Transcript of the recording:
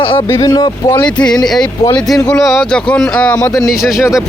বিভিন্ন পলিথিন, এই পলিথিনগুলো যখন আমাদের নিঃশ্বাসের সাথে।